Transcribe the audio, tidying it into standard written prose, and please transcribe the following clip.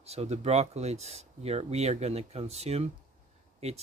So the broccoli we are gonna consume, it's